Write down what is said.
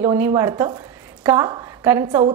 किलोनी वाढतं. का? कारण चौथा.